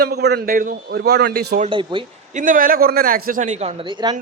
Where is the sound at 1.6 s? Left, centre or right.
Right.